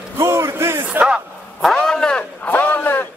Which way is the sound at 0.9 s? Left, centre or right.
Centre.